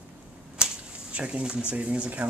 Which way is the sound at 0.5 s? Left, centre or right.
Centre.